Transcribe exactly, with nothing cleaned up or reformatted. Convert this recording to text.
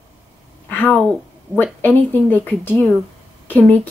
How what anything they could do can make